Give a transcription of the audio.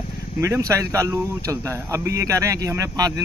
Medium size का आलू चलता है। अब ये कह रहे हैं कि हमने 5 दिन।